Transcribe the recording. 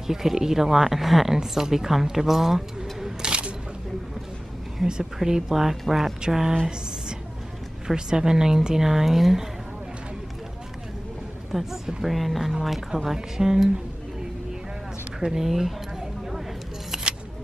You could eat a lot in that and still be comfortable. Here's a pretty black wrap dress for $7.99. That's the brand NY Collection. It's pretty.